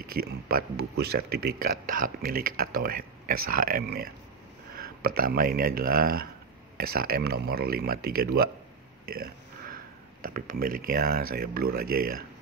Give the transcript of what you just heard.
Memiliki 4 buku sertifikat hak milik atau SHM ya. Pertama ini adalah SHM nomor 532 ya. Tapi pemiliknya saya blur aja ya.